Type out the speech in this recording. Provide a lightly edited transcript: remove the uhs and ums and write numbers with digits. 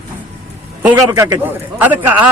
ಹೋಗಬೇಕಾಕೈತಿ. ಅದಕ್ಕೆ.